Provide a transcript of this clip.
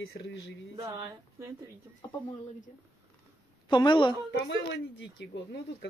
Есть рыжий, видите? Да, мы это видим. А Памела где? Памела? Памела не дикий голубь. Ну тут как.